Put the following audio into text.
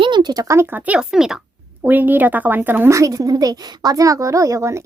님 출처 까미까지 왔습니다. 올리려다가 완전 엉망이 됐는데 마지막으로 이거는.